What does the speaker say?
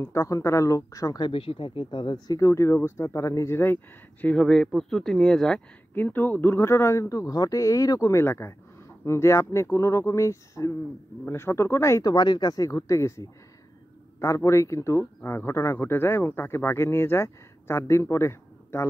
তখন তারা লোক সংখ্যায় বেশি থাকে, তাদের সিকিউরিটি ব্যবস্থা তারা নিজেরাই সেইভাবে প্রস্তুতি নিয়ে যায়। কিন্তু দুর্ঘটনা কিন্তু ঘটে এই রকম এলাকায় যে আপনি কোনো রকমই মানে সতর্ক না, এই তো বাড়ির কাছে ঘুরতে গেছি, তারপরেই কিন্তু ঘটনা ঘটে যায় এবং তাকে বাঘে নিয়ে যায়। 4 দিন পরে তার।